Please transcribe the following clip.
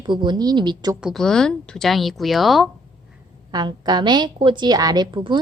부분인 위쪽 부분 두 장이고요. 안감에 꼬지 아랫부분.